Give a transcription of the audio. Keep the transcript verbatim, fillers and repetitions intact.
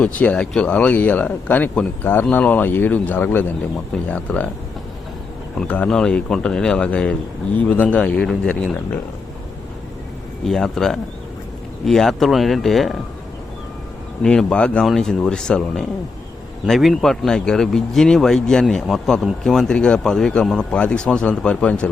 వచ్చేయాలి యాక్చువల్ అలాగే వేయాలి. కానీ కొన్ని కారణాల వల్ల వేయడం జరగలేదండి. మొత్తం యాత్ర కొన్ని కారణాలు వేయకుండా నేను అలాగే ఈ విధంగా వేయడం జరిగిందండి ఈ యాత్ర. ఈ యాత్రలో ఏంటంటే నేను బాగా గమనించింది ఒరిస్సాలోనే నవీన్ పట్నాయక్ గారు విద్యని వైద్యాన్ని మొత్తం అతను ముఖ్యమంత్రిగా పదవీ కాలం మొత్తం పాతిక సంవత్సరాలు అంతా పరిపాలించారు.